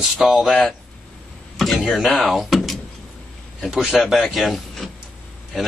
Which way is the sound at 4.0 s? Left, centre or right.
Centre.